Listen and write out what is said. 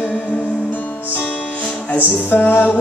As if I